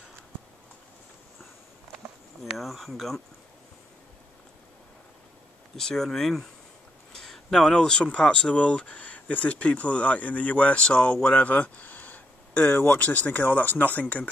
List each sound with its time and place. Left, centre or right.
2.5 s speech: centre
5.8 s speech: centre; by 14.3 s left